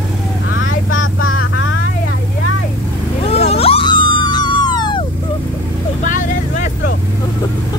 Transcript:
Ay, papá, ay, ay, ay. Padre nuestro.